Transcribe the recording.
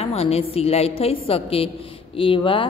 અને સિલાઈ થઈ શકે એવા.